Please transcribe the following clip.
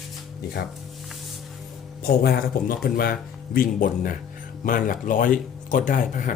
นี่ครับ พอว่าครับผมเนาะเพิ่นว่าวิ่งบนนะมาหลักร้อยก็ได้พระหัตถ์